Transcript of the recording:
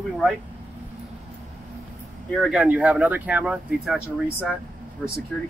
Moving right. Here again, you have another camera, detach and reset for security.